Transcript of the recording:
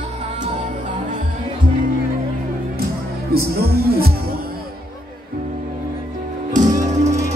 It's no use crying.